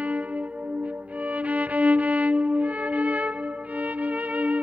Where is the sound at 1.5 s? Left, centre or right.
Right.